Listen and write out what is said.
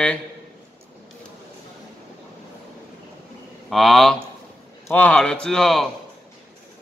好，画好了之后。